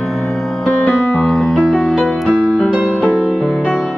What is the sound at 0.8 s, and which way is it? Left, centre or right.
Keyboard, centre.